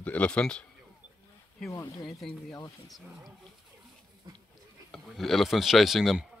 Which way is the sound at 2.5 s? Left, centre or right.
Left.